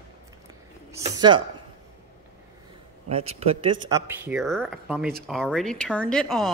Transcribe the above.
So, let's put this up here. Mommy's already turned it on.